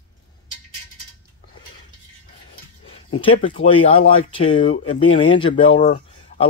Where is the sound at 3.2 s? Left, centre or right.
Centre.